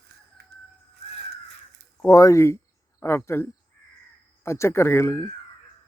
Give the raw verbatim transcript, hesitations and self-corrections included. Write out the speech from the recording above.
കോഴി വളർത്തൽ, പച്ചക്കറികൾ.